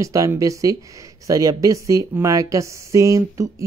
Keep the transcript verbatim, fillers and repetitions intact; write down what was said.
Está M B C, estaria B C, marca cento e